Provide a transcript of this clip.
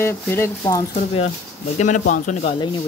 फिर एक 500 रुपया, बल्कि मैंने 500 निकाला ही नहीं।